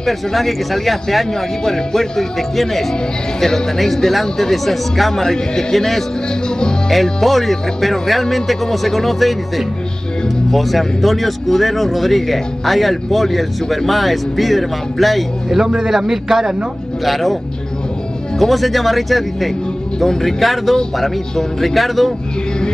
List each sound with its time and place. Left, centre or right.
0.0 s speech: centre
1.6 s speech: centre
5.2 s speech: centre
15.9 s speech: centre
17.0 s speech: centre
18.4 s speech: centre